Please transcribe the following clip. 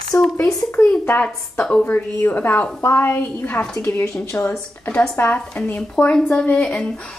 So basically that's the overview about why you have to give your chinchillas a dust bath and the importance of it and